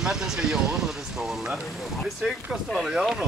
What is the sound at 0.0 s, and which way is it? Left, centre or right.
Speech, centre.